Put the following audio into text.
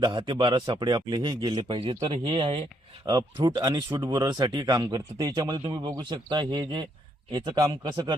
10 ते 12 सापळे आपले हे गेले पाहिजे. तर हे आहे फ्रूट आणि शूट बोररसाठी काम करतं. तर याच्यामध्ये तुम्ही बघू शकता, हे जे याचं काम कसं.